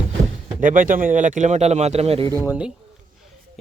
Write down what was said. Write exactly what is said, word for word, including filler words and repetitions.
డెబ్బై తొమ్మిది వేల కిలోమీటర్లు మాత్రమే రీడింగ్ ఉంది.